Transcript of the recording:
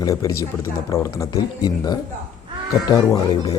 പരിചയപ്പെടുത്തുന്ന പ്രവർത്തനത്തിൽ ഇന്ന് കറ്റാർവാഴയുടെ